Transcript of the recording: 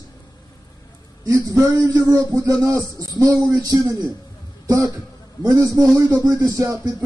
І двері в Європу для нас знову відчинені. Так, ми не змогли добитися підписання.